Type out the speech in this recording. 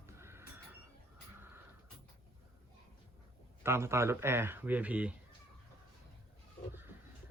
ตามสไตล์รถแอร์ VIP.